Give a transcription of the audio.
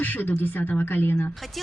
До 10-го колена.